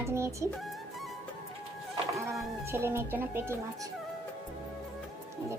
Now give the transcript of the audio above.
নিয়েছি, আর আমার ছেলে মেয়ের জন্য পেটি মাছ। এই যে।